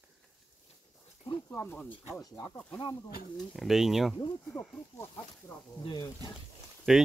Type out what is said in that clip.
프로크 한번 가보세요. 아까 고나무도 레인이요? 여기도 프로크가 가더라고. 레인.